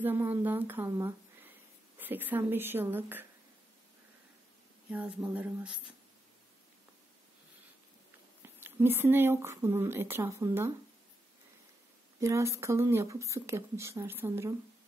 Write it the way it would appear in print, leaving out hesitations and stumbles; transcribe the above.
Zamandan kalma 85 yıllık yazmalarımız. Misine yok bunun etrafında. Biraz kalın yapıp sık yapmışlar sanırım.